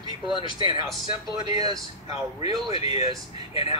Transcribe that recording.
People understand how simple it is, how real it is, and how